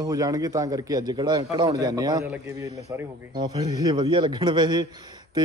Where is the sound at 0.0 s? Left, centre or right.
Centre.